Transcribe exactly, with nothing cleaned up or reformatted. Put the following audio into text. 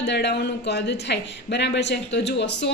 દરડાઓનું કદ થાય, બરાબર છે? તો જુઓ, સો.